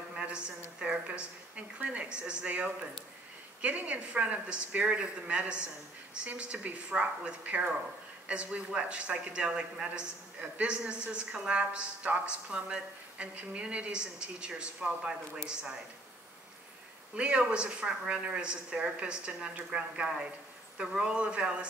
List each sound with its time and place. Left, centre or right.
0.1 s a woman's voice: centre
17.1 s a man's voice: centre